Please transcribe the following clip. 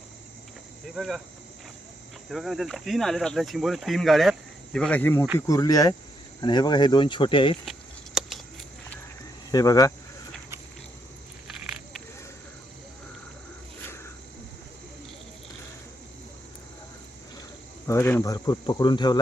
हे बघा, हे बघा मित्रांनो, तीन आलेत आपल्या चिंबोरे, तीन गाड्या. हे बघा, ही मोठी कुर्ली आहे आणि हे बघा, हे दोन छोटे आहेत. हे बघा, बघा, त्याने भरपूर पकडून ठेवला.